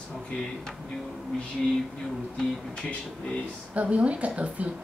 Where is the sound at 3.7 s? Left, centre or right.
Right.